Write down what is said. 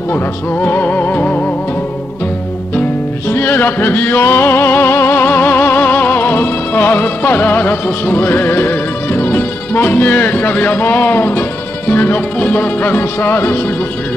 Corazón. Quisiera que Dios al parar a tu sueño, muñeca de amor que no pudo alcanzar su ilusión.